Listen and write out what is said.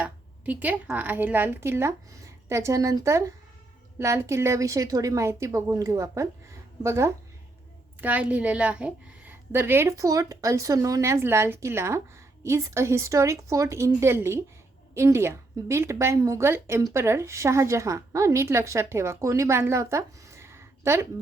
ठीक आहे, हा आहे लाल किल्ला. त्याच्यानंतर लाल किल्ल्याविषयी थोडी माहिती बघून घेऊ आपण. बघा काय लिहिलेलं आहे. The Red Fort, also known as Lal Qila, is a historic fort in Delhi, India, built by Mughal Emperor Shah Jahan. हां, नीट लक्षात ठेवा, कोणी बांधला होता तर.